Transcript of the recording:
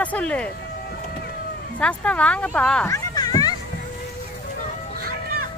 சொல்லு சாஸ்தா, வாங்கப்பா.